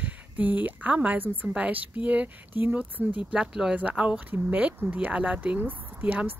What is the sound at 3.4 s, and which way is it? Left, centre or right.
Speech, centre.